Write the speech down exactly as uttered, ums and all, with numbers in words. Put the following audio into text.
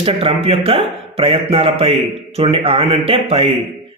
Mister Trump యొక్క ప్రయత్నాలపై. చూడండి, on అంటే పై.